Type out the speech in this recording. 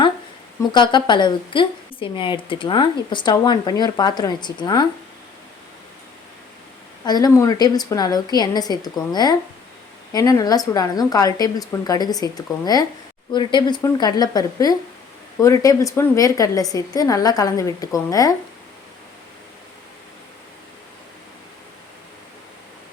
3/4 cup அளவுக்கு சேமியா எடுத்துக்கலாம். இப்போ ஸ்டவ் ஆன் பண்ணி ஒரு பாத்திரம் வச்சுக்கலாம். அதில் 3 டேபிள் ஸ்பூன் அளவுக்கு எண்ணெய் சேர்த்துக்கோங்க. எண்ணெய் நல்லா சூடானதும் 1/4 டேபிள் ஸ்பூன் கடுகு சேர்த்துக்கோங்க. 1 டேபிள் ஸ்பூன் கடலைப்பருப்பு, 1 டேபிள் ஸ்பூன் வேர்க்கடலை சேர்த்து நல்லா கலந்து விட்டுக்கோங்க.